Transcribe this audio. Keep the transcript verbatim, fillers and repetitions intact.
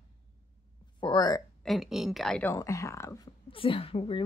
for an ink I don't have. So we're